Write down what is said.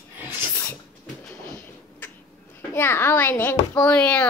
No, I went for.